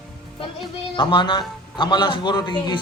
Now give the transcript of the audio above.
Pero iba yun. Tama na. Tama lang siguro tigigisa.